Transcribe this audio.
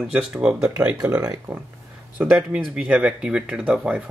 Just above the tricolor icon. So that means we have activated the Wi-Fi.